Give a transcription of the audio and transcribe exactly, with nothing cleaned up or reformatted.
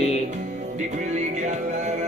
Di quelli che alla